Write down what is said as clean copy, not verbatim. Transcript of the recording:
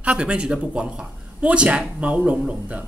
它表面绝对不光滑，摸起来毛茸茸的。